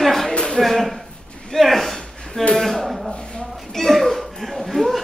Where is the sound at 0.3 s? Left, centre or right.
Left.